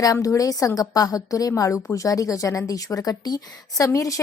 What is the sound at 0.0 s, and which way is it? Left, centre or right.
A woman's voice, left.